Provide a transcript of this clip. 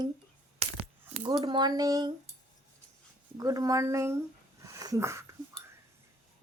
Good morning, good morning.